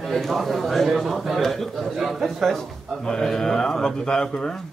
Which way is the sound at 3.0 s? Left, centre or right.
Centre.